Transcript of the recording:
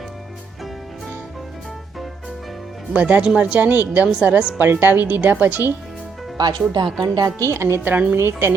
બધા જ મરચાંને એકદમ સરસ પલટાવી દીધા પછી પાછું ઢાંકણ ઢાંકી અને 3 મિનિટ તેને.